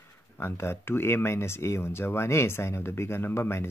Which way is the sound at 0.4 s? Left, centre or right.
Left.